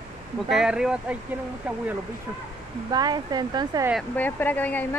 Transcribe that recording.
Porque ahí arriba ahí tienen mucha bulla los bichos. Va, entonces voy a esperar que venga mi